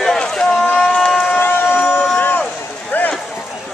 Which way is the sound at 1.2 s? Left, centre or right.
Left.